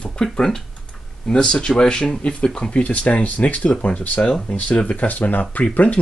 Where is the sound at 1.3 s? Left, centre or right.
Left.